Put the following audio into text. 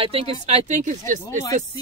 I think it's just, it's the